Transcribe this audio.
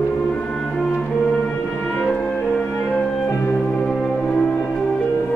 (no speech)